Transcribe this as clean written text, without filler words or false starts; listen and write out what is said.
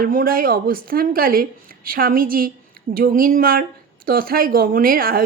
আলমোড়ায় অবস্থানকালে স্বামীজি যোগিনমার তথায় গমনের।